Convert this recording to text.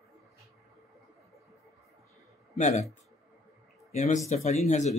ملك، يعني ماذا تفعلين هذا؟